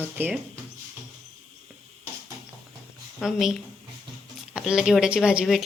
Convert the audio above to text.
होते मम्मी, आपल्याला घेवड्याची भाजी भेटली.